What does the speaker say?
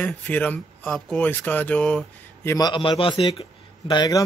फिर हम आपको इसका जो ये हमारे पास एक डायग्राम।